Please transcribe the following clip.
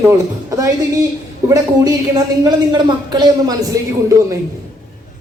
അതായത് ഇനി ഇവിടെ കൂടിയിരിക്കുന്ന നിങ്ങൾ നിങ്ങളുടെ മക്കളെ ഒന്ന് മനസ്സിലേക്ക് കൊണ്ടുവന്നേ.